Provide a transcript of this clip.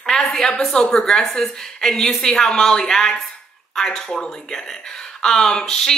As the episode progresses and you see how Molly acts, I totally get it. She